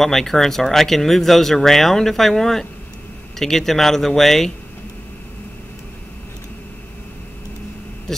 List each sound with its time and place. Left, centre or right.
0.0 s speech: centre